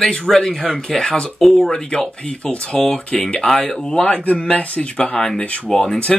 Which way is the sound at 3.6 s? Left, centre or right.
Centre.